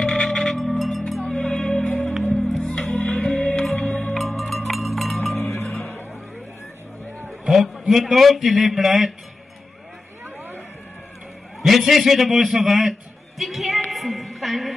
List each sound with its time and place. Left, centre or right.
0.0 s music: centre
1.3 s music: centre
4.1 s music: centre
5.3 s cowbell: left
5.7 s music: left
7.2 s a sound: centre
7.9 s a man's voice: centre
11.6 s a man's voice: centre
13.4 s a sound: centre